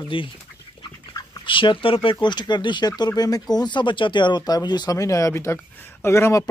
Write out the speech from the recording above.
दी 76 रुपये कॉस्ट कर दी। 76 रुपये में कौन सा बच्चा तैयार होता है, मुझे समझ नहीं आया अभी तक। अगर हम।